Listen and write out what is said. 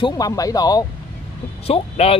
Xuống 37 độ suốt đời.